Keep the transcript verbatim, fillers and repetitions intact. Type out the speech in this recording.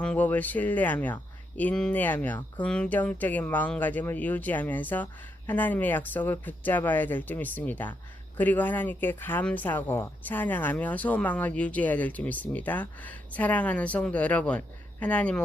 방법을 신뢰하며 인내하며 긍정적인 마음가짐을 유지하면서 하나님의 약속을 붙잡아야 될 줄 믿습니다. 그리고 하나님께 감사하고 찬양하며 소망을 유지해야 될 줄 믿습니다. 사랑하는 성도 여러분, 하나님은